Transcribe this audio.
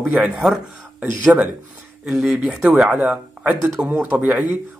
الطبيعي الحر الجبلي اللي بيحتوي على عدة أمور طبيعية.